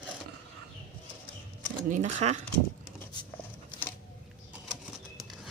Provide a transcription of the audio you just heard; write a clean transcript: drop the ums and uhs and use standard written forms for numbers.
แบบนี้นะคะ